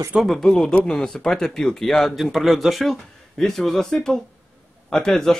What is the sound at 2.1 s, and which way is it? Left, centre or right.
Speech, centre.